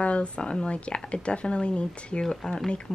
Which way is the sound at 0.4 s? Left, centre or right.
Left.